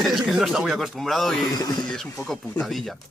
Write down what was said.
Es que él no está muy acostumbrado y es un poco putadilla.